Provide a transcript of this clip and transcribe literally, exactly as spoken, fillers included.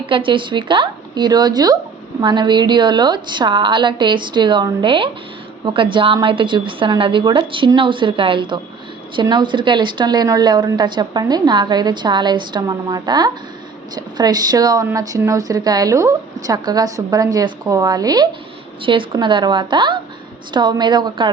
చేష్విక. ఈరోజు మన వీడియోలో చాలా టేస్టీగా ఉండే ఒక జామ్ అయితే చూపిస్తానండి. అది కూడా చిన్న ఉసిరికాయలతో. చిన్న ఉసిరికాయలు ఇష్టం లేని వాళ్ళు ఎవరుంటారు చెప్పండి? నాకైతే చాలా ఇష్టం అన్నమాట. ఫ్రెష్గా ఉన్న చిన్న ఉసిరికాయలు చక్కగా శుభ్రం చేసుకోవాలి. చేసుకున్న తర్వాత స్టవ్ మీద ఒక.